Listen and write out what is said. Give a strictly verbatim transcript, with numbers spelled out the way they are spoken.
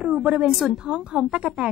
รูบริเวณส่วนท้องของตั๊กแตน